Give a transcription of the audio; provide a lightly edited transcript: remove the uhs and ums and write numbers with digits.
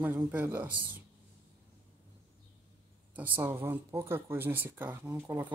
Mais um pedaço. Tá salvando pouca coisa nesse carro. Vamos colocar.